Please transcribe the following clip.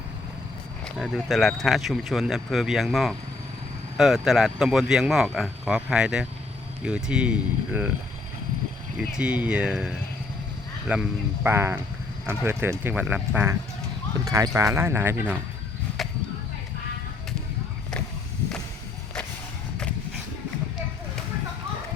มาดูตลาดค้าชุมชนอำเภอเวียงมอก ตลาดตำบลเวียงมอกอ่ะขออภัยเด้อ อยู่ที่ ลำปางอำเภอเถินจังหวัดลำปางคนขายปลาหลายๆพี่น้อง